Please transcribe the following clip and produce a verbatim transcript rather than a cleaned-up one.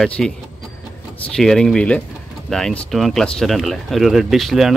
Steering wheel, instrument cluster ഉണ്ടല്ലേ, ഒരു റെഡിഷിലാണ്.